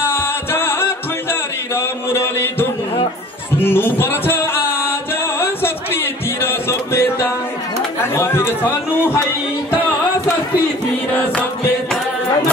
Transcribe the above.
आज खैँजडी र मुरली धुन सुन्नु पर्छ आज संस्कृति र सभ्यता नबिर्सनु है त संस्कृति र सभ्यता।